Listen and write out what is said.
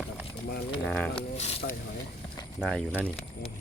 ประมาณนี้ประมาณนี้ไส้หอย ได้อยู่นะนี่